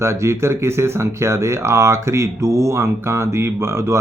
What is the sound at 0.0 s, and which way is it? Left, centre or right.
Speech, right.